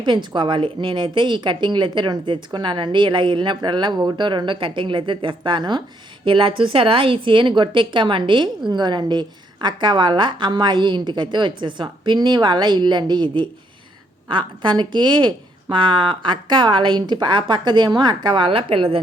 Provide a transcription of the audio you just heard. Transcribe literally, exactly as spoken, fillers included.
పెంచుకోవాలి. నేనైతే ఈ కట్టింగ్లు అయితే రెండు తెచ్చుకున్నానండి. ఇలా వెళ్ళినప్పుడల్లా ఒకటో రెండో కట్టింగ్లు అయితే తెస్తాను. ఇలా చూసారా, ఈ చేను గొట్టెక్కామండి. ఇంకోనండి అక్క వాళ్ళ అమ్మాయి ఇంటికైతే వచ్చేసాం. పిన్ని వాళ్ళ ఇల్లు అండి ఇది. తనకి మా అక్క వాళ్ళ ఇంటి ఆ పక్కదేమో అక్క వాళ్ళ పిల్లదండి.